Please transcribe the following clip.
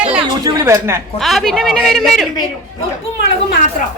യൂട്യൂബിൽ വരണേ. ആ, പിന്നെ പിന്നെ വരും വരും. ഉപ്പും മുളകും മാത്രം.